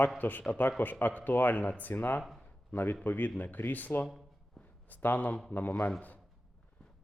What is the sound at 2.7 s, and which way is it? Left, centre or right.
Speech, left.